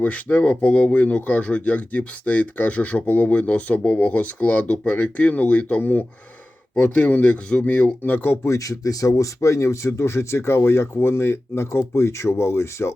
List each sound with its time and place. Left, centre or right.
0.0 s speech: left
8.4 s speech: left